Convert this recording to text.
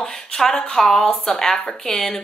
Try to call some African